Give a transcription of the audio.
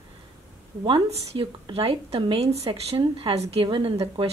Once you write the main section as given in the question,